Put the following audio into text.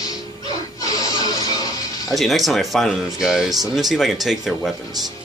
Actually, next time I find one of those guys, let me see if I can take their weapons.